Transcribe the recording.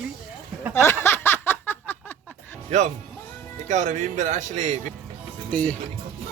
Yong, ikaw remember Ashley. Okay.